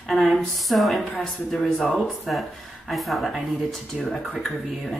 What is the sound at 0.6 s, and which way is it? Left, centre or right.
Speech, centre.